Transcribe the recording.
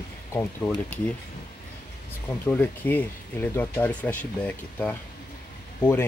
Controle aqui. Esse controle aqui, ele é do Atari Flashback, tá? Porém,